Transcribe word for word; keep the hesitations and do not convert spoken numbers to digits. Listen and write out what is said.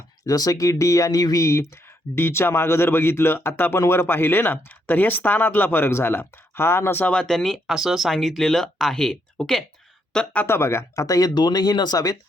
जसं की डी आणि व्ही, डीच्या मागं जर बघितलं, आता आपण वर पाहिले ना, तर हे स्थानातला फरक झाला. हा नसावा त्यांनी असं सांगितलेलं आहे. ओके, तर आता बघा, आता हे दोनही नसावेत.